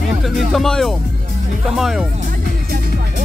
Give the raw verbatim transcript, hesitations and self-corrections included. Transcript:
Mint, mint a majom. Mint a majom.